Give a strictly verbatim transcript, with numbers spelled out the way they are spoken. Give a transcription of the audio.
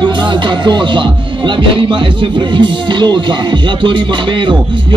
Un'altra cosa, la mia rima è sempre più stilosa, la tua rima meno. Io